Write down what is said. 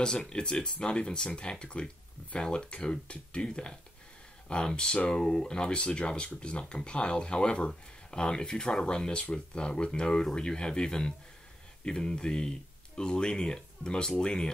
It's not even syntactically valid code to do that. And obviously JavaScript is not compiled. However, if you try to run this with Node, or you have even the most lenient